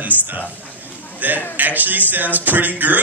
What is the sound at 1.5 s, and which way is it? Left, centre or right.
A man's voice, right.